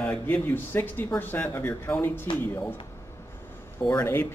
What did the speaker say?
Give you 60% of your county tea yield for an